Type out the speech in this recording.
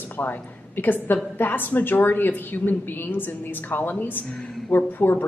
Supply, because the vast majority of human beings in these colonies were poor.